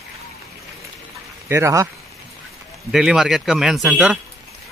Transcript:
ये रहा daily market का मेन सेंटर।